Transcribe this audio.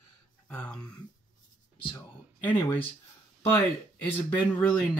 So anyways, but it's been really